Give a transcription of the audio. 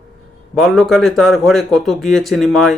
বাল্যকালে তার ঘরে কত গিয়েছে নিমাই।